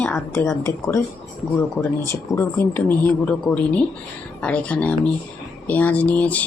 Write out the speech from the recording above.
আর্ধেক আর্ধেক করে গুঁড়ো করে নিয়েছি, পুরো কিন্তু মিহি গুঁড়ো করিনি। আর এখানে আমি পেঁয়াজ নিয়েছি।